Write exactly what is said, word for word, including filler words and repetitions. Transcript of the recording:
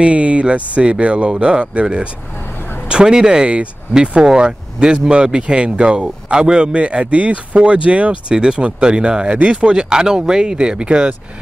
Let's see, they'll load up. There it is. twenty days before this mug became gold. I will admit, at these four gyms, see this one's thirty-nine. At these four gyms, I don't raid there because